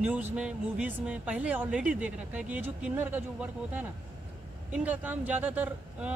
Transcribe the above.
News में, movies में पहले ऑलरेडी देख रखा है कि ये जो किन्नर का जो वर्क होता है ना, इनका काम ज़्यादातर।